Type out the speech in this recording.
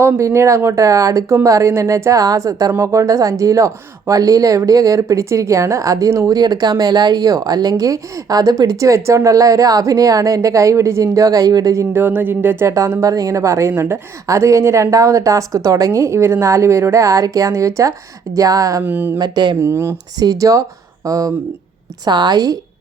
പിന്നീട് അങ്ങോട്ട് അടുക്കുമ്പോൾ അറിയുന്നതെന്നു വെച്ചാൽ ആ തെർമോക്കോളിന്റെ സഞ്ചിയിലോ വള്ളിയിലോ എവിടെയോ കയറി പിടിച്ചിരിക്കുകയാണ്. അതിൽ നിന്ന് ഊരിയെടുക്കാൻ മേലാഴികയോ അല്ലെങ്കിൽ അത് പിടിച്ച് വെച്ചോണ്ടുള്ള ഒരു അഭിനയമാണ്. എന്റെ കൈ വിട് ജിൻഡോ, കൈ വിട് ജിൻഡോ എന്ന് ജിൻഡോ ചേട്ടാന്നും പറഞ്ഞ് ഇങ്ങനെ പറയുന്നുണ്ട്. അത് കഴിഞ്ഞ് രണ്ടാമത് ടാസ്ക് തുടങ്ങി. ഇവർ നാല് പേരുടെ ആരൊക്കെയാണെന്ന് ചോദിച്ചാൽ മറ്റേ സിജോ, സായി.